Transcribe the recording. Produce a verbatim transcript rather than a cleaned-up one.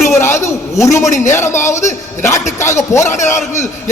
ஒருவராவது ஒரு மணி நேரமாவது நாட்டுக்காக போராடினார்கள்.